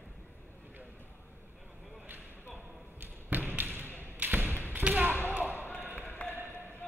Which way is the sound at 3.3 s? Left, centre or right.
Right.